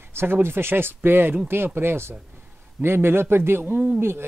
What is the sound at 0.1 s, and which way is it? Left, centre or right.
A man's voice, right.